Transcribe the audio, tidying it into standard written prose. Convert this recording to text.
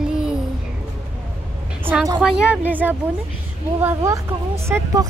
C'est incroyable les abonnés. On va voir comment cette porte.